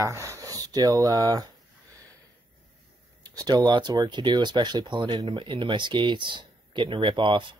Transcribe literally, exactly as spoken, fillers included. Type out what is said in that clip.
Still, uh, still lots of work to do, especially pulling it into my, into my skates, getting a rip off.